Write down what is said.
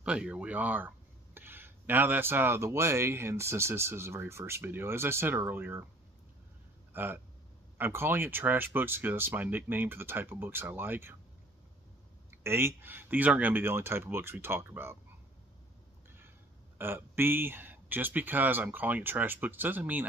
But here we are. Now that's out of the way, and since this is the very first video, as I said earlier, I'm calling it Trashbooks because that's my nickname for the type of books I like. A, these aren't going to be the only type of books we talk about. B, just because I'm calling it trash books doesn't mean